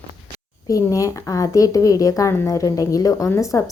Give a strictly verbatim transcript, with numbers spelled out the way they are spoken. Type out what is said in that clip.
പിന്നെ ആദ്യമായിട്ട് വീഡിയോ കാണുന്നവരുണ്ടെങ്കിൽ ഒന്ന് സബ്സ്ക്രൈബ്.